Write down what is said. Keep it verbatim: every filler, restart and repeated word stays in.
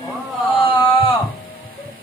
Oh.